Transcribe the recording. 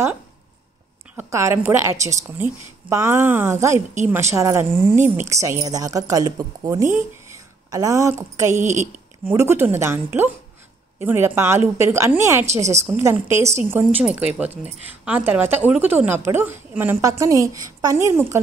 కారం కూడా యాడ్ చేసుకొని బాగా ఈ మసాలాలన్నీ మిక్స్ అయ్యేదాకా కలుపుకొని అలా కుక్ అయ్యి ముడుకుతున్న దాంట్లో ఇదిగోండి ఇలా పాలు పెరుగు అన్నీ యాడ్ చేసేసుకుంటే దానికి టేస్ట్ ఇంకొంచెం ఎక్కువైపోతుంది. ఆ తర్వాత ఉడుకుతున్నప్పుడు మనం పక్కనే పన్నీర్ ముక్కలు.